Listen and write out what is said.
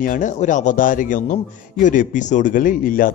ഒരു അവതാരകയൊന്നും ഈ ഒരു എപ്പിസോഡുകളിൽ ഇല്ലാത്തത്.